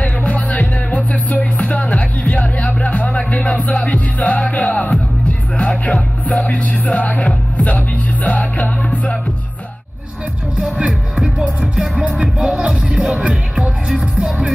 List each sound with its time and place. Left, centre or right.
0.0 s music: left
10.6 s music: centre